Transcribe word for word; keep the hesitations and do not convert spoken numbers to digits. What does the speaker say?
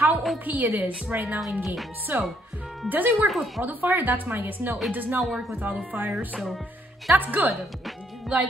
How O P it is right now in game. So, does it work with autofire? That's my guess. No, it does not work with autofire, so that's good. Like,